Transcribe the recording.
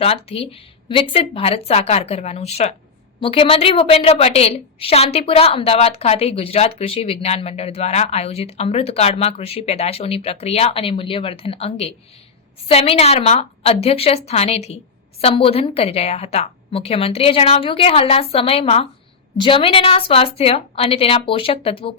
ગુજરાતથી વિકસિત ભારત સાકાર કરવાનું છે. મુખ્યમંત્રી ભૂપેન્દ્ર પટેલ શાંતિપુરા, અમદાવાદ ખાતે ગુજરાત કૃષિ વિજ્ઞાન મંડળ દ્વારા આયોજિત અમૃતકાળમાં કૃષિ પેદાશોની પ્રક્રિયા અને મૂલ્યવર્ધન અંગે સેમિનારમાં અધ્યક્ષ સ્થાનેથી સંબોધન કરી રહ્યા હતા. મુખ્યમંત્રીએ જણાવ્યું કે હાલના સમયમાં જમીનના સ્વાસ્થ્ય અને તેના પોષક તત્વો.